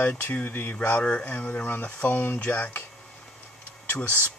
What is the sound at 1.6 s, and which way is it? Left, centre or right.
Speech, left.